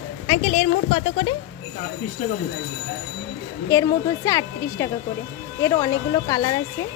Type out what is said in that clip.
Uncle, এর মুট কত করে? 38 টাকা মুঠ। এর মুট হচ্ছে 38 টাকা করে। এর অনেকগুলো কালার আছে।